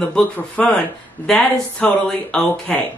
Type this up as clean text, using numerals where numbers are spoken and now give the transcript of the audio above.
The book for fun, that is totally okay.